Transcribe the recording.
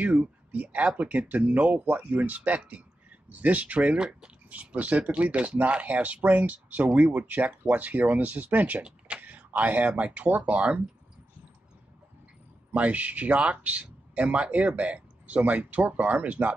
You, the applicant, to know what you're inspecting. This trailer specifically does not have springs, so we will check what's here on the suspension. I have my torque arm, my shocks, and my airbag. So my torque arm is not